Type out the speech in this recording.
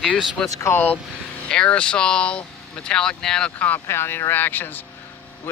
Reduce what's called aerosol metallic nanocompound interactions.